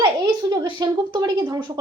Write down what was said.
এই সুযোগে সেনগুপ্ত বাড়িকে ধ্বংস।